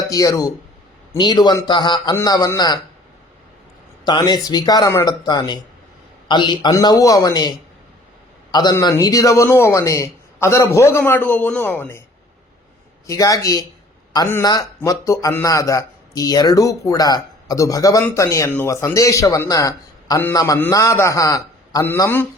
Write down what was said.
ಹೆಂಡತಿಯರು ನೀಡುವಂತಹ ಅನ್ನವನ್ನು ತಾನೇ ಸ್ವೀಕಾರ ಮಾಡುತ್ತಾನೆ. ಅಲ್ಲಿ ಅನ್ನವೂ ಅವನೇ, ಅದನ್ನು ನೀಡಿದವನೂ ಅವನೇ, ಅದರ ಭೋಗ ಮಾಡುವವನೂ ಅವನೇ. ಹೀಗಾಗಿ ಅನ್ನ ಮತ್ತು ಅನ್ನಾದ ಈ ಎರಡೂ ಕೂಡ ಅದು ಭಗವಂತನೇ ಅನ್ನುವ ಸಂದೇಶವನ್ನು ಅನ್ನಮನ್ನಾದಹ ಅನ್ನಂ.